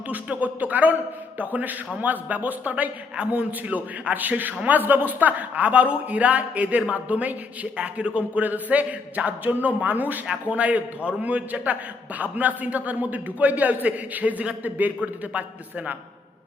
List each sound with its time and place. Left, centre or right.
0.1 s a man's voice: right